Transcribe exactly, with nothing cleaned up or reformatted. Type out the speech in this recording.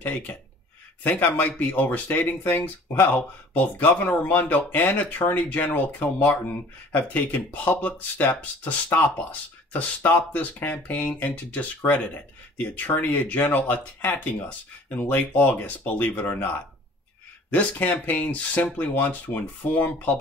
Taken. Think I might be overstating things? Well, both Governor Raimondo and Attorney General Kilmartin have taken public steps to stop us, to stop this campaign and to discredit it. The Attorney General attacking us in late August, believe it or not. This campaign simply wants to inform public.